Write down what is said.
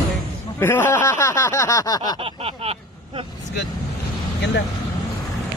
It's good. Ganda.